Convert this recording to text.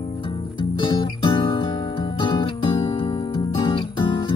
(no speech)